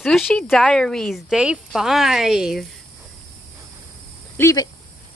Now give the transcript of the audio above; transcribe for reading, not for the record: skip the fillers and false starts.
Sushi Diaries, day 5. Leave it.